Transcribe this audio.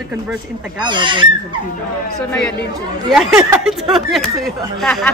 Converse in Tagalog or in Filipino. So now you're doing to me. Yeah, I do.